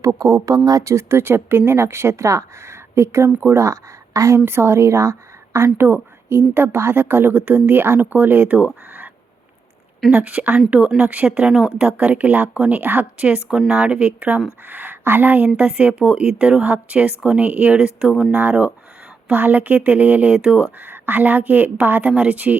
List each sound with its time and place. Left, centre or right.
0.0 s a woman's voice: right; by 9.0 s centre
10.2 s a woman's voice: centre
18.3 s a woman's voice: right